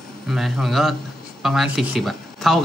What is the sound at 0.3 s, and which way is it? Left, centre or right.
Speech, centre.